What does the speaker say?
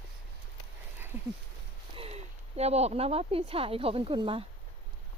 อย่าบอกนะว่าพี่ชายเขาเป็นคนมา